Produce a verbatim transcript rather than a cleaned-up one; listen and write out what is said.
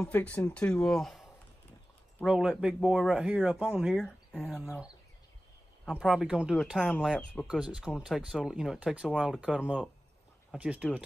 I'm fixing to uh, roll that big boy right here up on here, and uh, I'm probably gonna do a time lapse because it's gonna take so, you know, it takes a while to cut them up. I just do a